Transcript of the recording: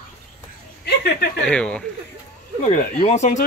Ew. Look at that. You want some too?